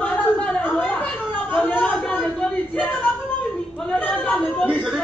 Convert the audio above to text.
Alágbára ẹ̀ ló wà. Kò lè lọ jalè torí tiẹ̀. Kò lè lọ jalè torí tiẹ̀.